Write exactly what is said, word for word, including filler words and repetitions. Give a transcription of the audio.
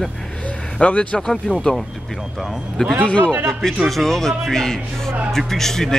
Alors vous êtes chartrain depuis longtemps? Depuis longtemps. Depuis toujours? Depuis toujours, depuis, depuis que je suis né.